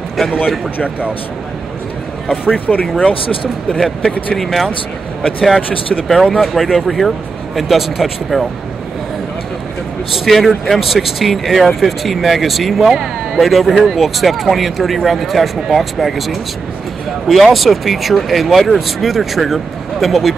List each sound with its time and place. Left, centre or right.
2.5 s speech: left
3.7 s speech: centre
6.0 s speech: centre
10.1 s speech: centre